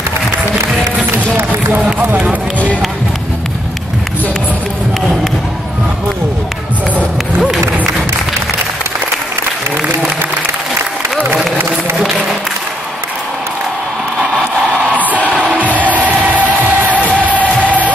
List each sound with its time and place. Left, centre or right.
15.3 s music: right
15.6 s music: right